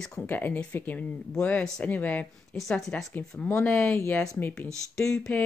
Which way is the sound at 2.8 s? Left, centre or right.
Centre.